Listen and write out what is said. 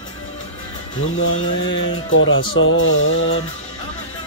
Uno en corazón.